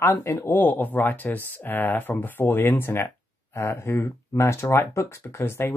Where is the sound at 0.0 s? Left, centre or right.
Left.